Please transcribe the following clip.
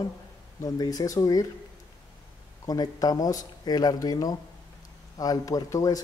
Donde dice subir, conectamos el Arduino al puerto USB.